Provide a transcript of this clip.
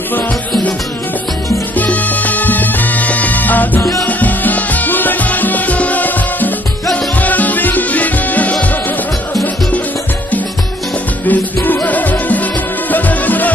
Después.